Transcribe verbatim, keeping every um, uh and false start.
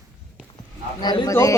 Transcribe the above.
नर्मदे.